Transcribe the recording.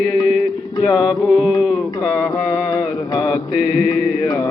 যাব কাহার হাতে।